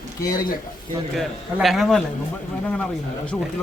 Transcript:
Caring. അല്ല, അങ്ങനെയൊന്നുമല്ല. മുമ്പ് ഇവനങ്ങനെ അറിയുന്നില്ല. ഷൂട്ടിൽ.